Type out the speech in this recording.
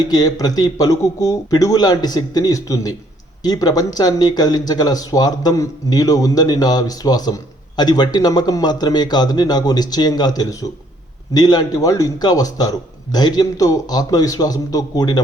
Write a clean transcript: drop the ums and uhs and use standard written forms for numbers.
పలికే ప్రతి పలుకుకు పిడుగులాంటి శక్తిని ఇస్తుంది. ఈ ప్రపంచాన్ని కదిలించగల స్వార్థం నీలో ఉందని నా విశ్వాసం. అది వట్టి నమ్మకం మాత్రమే కాదని నాకు నిశ్చయంగా తెలుసు. నీలాంటి వాళ్ళు ఇంకా వస్తారు. ధైర్యంతో, ఆత్మవిశ్వాసంతో కూడిన.